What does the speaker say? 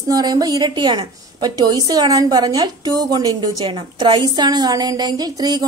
എന്ന് പറയുമ്പോൾ ഇരട്ടിയാണ്. അപ്പൊ ട്വൈസ് കാണാൻ പറഞ്ഞാൽ 2 കൊണ്ട് ഇൻറ്റു ചെയ്യണം. ത്രൈസ് ആണ് കാണേണ്ടതെങ്കിൽ 3.